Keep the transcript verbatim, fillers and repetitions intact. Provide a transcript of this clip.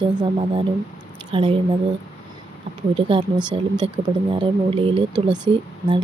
സമാധാനവും കളയുന്നത്? അപ്പോൾ ഒരു കാരണവശാലും തെക്ക് പടിഞ്ഞാറേ മൂലയിൽ തുളസി.